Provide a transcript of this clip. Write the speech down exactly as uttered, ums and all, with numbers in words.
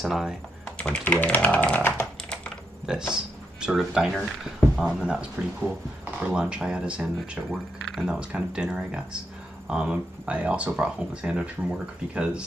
And I went to a uh, this sort of diner, um, and that was pretty cool. For lunch, I had a sandwich at work, and that was kind of dinner, I guess. Um, I also brought home a sandwich from work because.